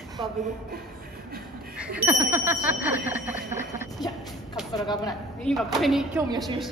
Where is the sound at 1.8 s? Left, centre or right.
Centre.